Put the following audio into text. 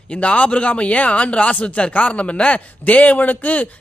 இந்த ஆபிரகாமை ஏன் ஆண்டவர் ஆசீர்வதிச்சார்? காரணம் என்ன? தேவனுக்கு